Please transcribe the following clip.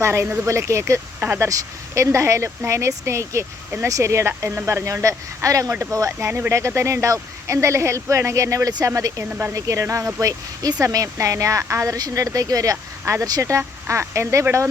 പറയുന്നത് പോലെ കേക്ക് ആദർശ്, എന്തായാലും നയനെ സ്നേഹിക്ക്, എന്നാൽ ശരിയടാ എന്നും പറഞ്ഞുകൊണ്ട് അവരങ്ങോട്ട് പോവാ. ഞാനിവിടെയൊക്കെ തന്നെ ഉണ്ടാവും, എന്തായാലും ഹെൽപ്പ് വേണമെങ്കിൽ എന്നെ വിളിച്ചാൽ മതി എന്നും പറഞ്ഞ് കിരണും അങ്ങ് പോയി. ഈ സമയം നയന ആദർശിന്റെ അടുത്തേക്ക് വരിക. ആദർശേട്ടാ, ആ എന്താ ഇവിടെ?